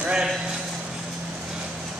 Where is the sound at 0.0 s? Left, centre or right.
Centre.